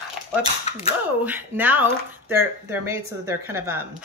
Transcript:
Whoops, whoa. Now they're made so that they're kind of